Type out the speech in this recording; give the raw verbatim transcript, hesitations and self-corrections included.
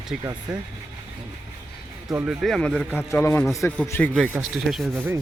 ঠিক আছে। তো অলরেডি আমাদের কাজ চলমান আছে, খুব শীঘ্রই কাজটি শেষ হয়ে যাবে।